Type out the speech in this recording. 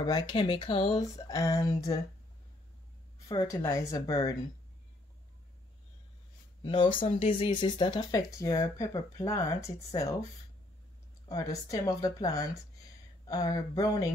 By chemicals and fertilizer burn. Now, some diseases that affect your pepper plant itself or the stem of the plant are browning.